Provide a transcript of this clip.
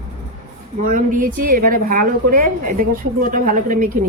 ময়ন দিয়েছি, এবারে ভালো করে দেখো শুকনোটা ভালো করে মেখে নিই।